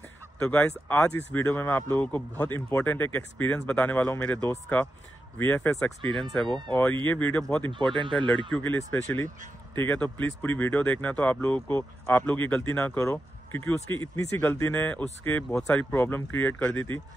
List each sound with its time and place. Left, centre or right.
0.4 s speech: centre
6.0 s speech: centre
6.7 s speech: centre
7.9 s speech: centre
8.5 s speech: centre